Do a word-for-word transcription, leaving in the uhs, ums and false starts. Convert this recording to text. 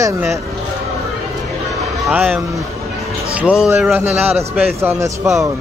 It. I am slowly running out of space on this phone.